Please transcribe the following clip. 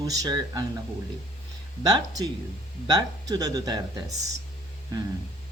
Pusher ang nahuli. Back to you. Back to the Dutertes.